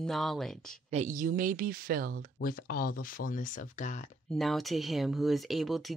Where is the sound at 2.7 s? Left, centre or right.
Left.